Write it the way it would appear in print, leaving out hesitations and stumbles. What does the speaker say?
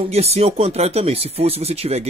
E assim ao contrário também, se você tiver